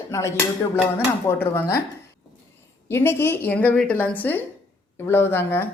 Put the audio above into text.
நாளைக்கு யூடியூப்பில் வந்து நான் போட்டுருவேங்க. இன்றைக்கி எங்கள் வீட்டு லன்ச்சு இவ்வளவுதாங்க.